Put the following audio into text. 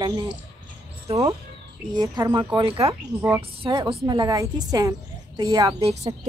है। तो ये थर्माकोल का बॉक्स है, उसमें लगाई थी सेम। तो ये आप देख सकते।